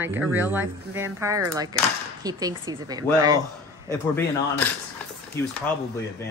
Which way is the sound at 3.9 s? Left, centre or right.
Centre.